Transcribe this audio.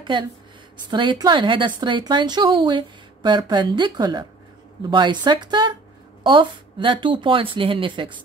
Straight line. هذا straight line شو هو؟ Perpendicular bisector of the two points اللي هن fixed.